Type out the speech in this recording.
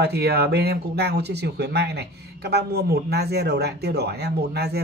Thì bên em cũng đang có chương trình khuyến mại này. Các bác mua một laser đầu đạn tia đỏ nhá, một laser.